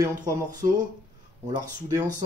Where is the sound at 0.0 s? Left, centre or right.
Centre.